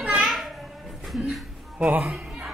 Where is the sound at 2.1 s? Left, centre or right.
Right.